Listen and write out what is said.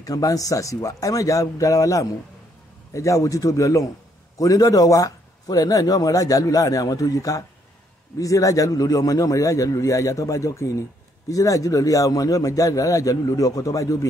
Kan bá ń sàsí wa, ẹ má jà dára wa láàmú, ẹ já wo títóbi Ọlọ́run, kò ní dọ́dọ̀ wa fúnra náà ní ọmọ rájàlú láàrin àwọn tó yí ká. Bí ṣe rájàlú lórí ọmọ ní ọmọ rájàlú lórí aya tó bá jọ́kìn ni, bí ṣe rájàlú lórí ọmọ ní ọmọ rájàlú lórí ọkọ tó bá jóbìn.